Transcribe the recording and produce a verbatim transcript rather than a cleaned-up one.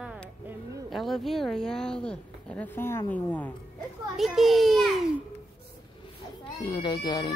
Aloe vera, y'all. Look, I done found me one. See what they got in.